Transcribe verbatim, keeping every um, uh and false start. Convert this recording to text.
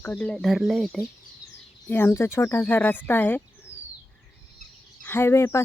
कडलं धरलं आहे ते. हे आमचा छोटासा रस्ता आहे हायवे.